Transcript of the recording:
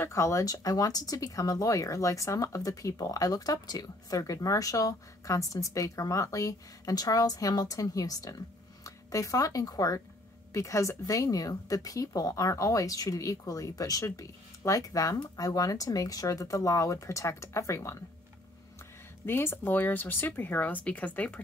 College, I wanted to become a lawyer like some of the people I looked up to, Thurgood Marshall, Constance Baker Motley, and Charles Hamilton Houston. They fought in court because they knew the people aren't always treated equally, but should be. Like them, I wanted to make sure that the law would protect everyone. These lawyers were superheroes because they